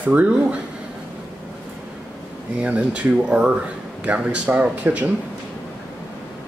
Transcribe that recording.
Through and into our galley style kitchen.